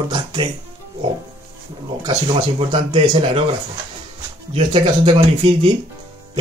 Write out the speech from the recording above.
Importante, o casi lo más importante, es el aerógrafo. Yo en este caso tengo el Infinity.